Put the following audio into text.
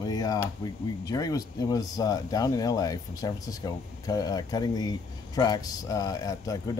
Jerry was down in LA from San Francisco cutting the tracks at Good.